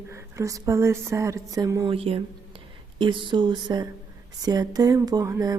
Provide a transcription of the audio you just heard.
Розпали серце моє. Ісусе, святим вогнем.